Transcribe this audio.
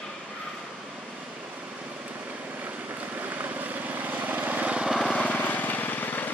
(no speech)